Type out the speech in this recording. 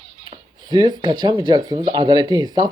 Siz kaçamayacaksınız, adalete hesap.